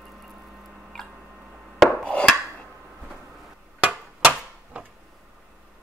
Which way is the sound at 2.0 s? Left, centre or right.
Centre.